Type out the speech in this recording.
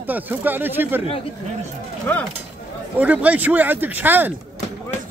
سوق على شي بري. واللي بغى يشوي عندك شحال؟